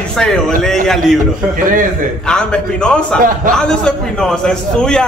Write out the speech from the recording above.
Liceo leía libros. ¿Quién es ese? Ah, Espinosa. Ah, de Espinosa. Es suya.